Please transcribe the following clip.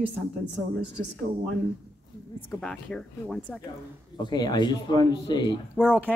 Something, so let's just go let's go back here for 1 second. Okay, I just want to say. We're okay.